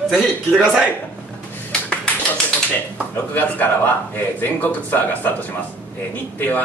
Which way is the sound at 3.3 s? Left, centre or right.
Left.